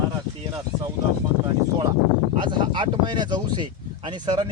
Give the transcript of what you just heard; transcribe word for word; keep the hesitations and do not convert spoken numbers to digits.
बारा, तेरा, चौदा, पंधरा आणि सोळा. आज हा आठ महिन्याचा ऊस आहे आणि सरांनी.